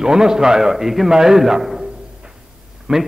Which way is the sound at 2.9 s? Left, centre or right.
Centre.